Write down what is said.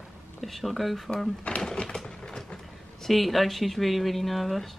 If she'll go for them. See, like she's really, really nervous.